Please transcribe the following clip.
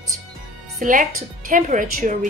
Select temperature.